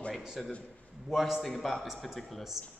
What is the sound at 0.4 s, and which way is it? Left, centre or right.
A man's voice, centre.